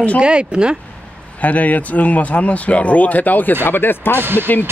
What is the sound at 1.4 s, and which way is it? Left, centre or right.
Speech, left.